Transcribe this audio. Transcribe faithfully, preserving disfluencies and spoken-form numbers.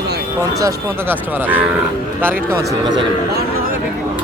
পঞ্চাশ পর্যন্ত কাস্টমার আছে। টার্গেট কেমন ছিল বেচা কেনা?